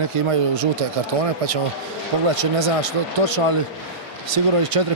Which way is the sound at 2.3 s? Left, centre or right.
Right.